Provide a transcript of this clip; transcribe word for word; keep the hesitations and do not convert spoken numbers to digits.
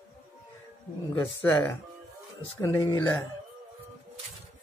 गुस्सा उसको नहीं मिला।